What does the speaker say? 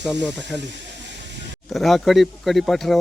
चाललो आता खाली. तर हा कडी पठारावर.